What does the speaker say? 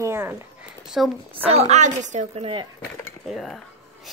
Hand. So I'll just open it. Yeah.